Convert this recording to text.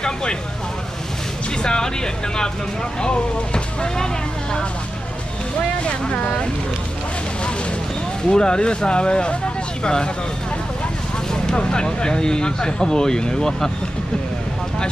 干贝，你三盒你的，两盒两盒。哦。我要两盒。我要两盒。有啦，你要三盒哦。 400。我今日小无闲的我。